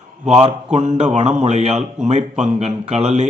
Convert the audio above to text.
வார்கொண்ட வனமுலையாள் உமைப்பங்கன் கழலே.